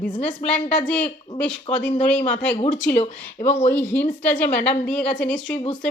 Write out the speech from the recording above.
Business প্ল্যানটা যে বেশ কদিন ধরেই মাথায় ঘুরছিল এবং ওই হিন্টসটা যে ম্যাডাম দিয়ে গেছে, নিশ্চয়ই বুঝতে।